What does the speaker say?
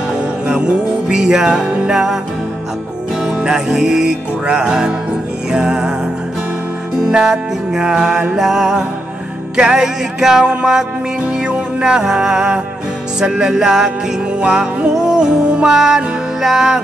Nga mubiya na ako nahikurat niya. Natingala kay ikaw magminyo na sa lalaking wa mo man lang.